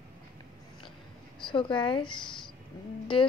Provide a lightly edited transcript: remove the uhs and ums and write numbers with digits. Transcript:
So guys, this